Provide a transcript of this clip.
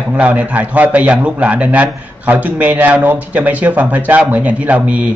ของเราเนี่ยถ่ายทอดไปยังลูกหลานดังนั้น เขาจึงมีแนวโน้มที่จะไม่เชื่อฟังพระเจ้าเหมือนอย่างที่เรามี